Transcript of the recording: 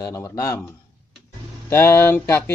Nomor 6. Dan kaki